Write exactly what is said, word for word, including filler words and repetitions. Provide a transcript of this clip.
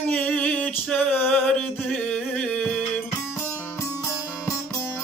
içerdim.